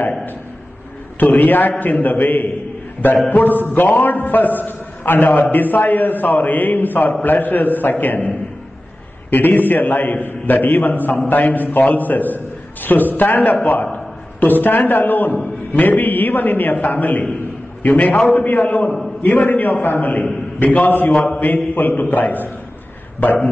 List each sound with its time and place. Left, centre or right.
0.0 s a sound: left
1.2 s a man's voice: left
17.8 s a man's voice: left
18.3 s a man's voice: left